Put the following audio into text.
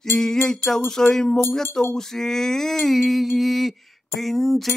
憶就睡夢一度是片。